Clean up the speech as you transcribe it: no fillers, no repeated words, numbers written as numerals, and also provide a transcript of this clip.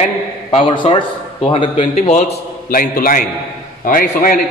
Power source, 220 volts, line to line. Okay, so ngayon,